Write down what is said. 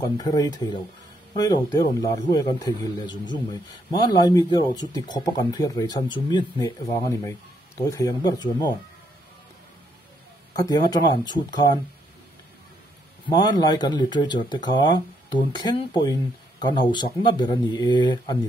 Kan hre rei thei lo. Rei lo te rawn lar hluai a kan theihnghilh leh zung zung mai. Hmanlai mite erawh chu ti khawpa kan hriat rei chhan chu mi hneh vang a ni mai. Tawi thei ang ber chuan maw? Khatiang atanga an chhut khan hmanlai kan literature te kha tun thleng pawhin kan hausakna ber a ni e a ni.